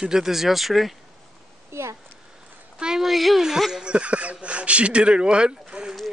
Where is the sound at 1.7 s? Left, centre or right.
Right.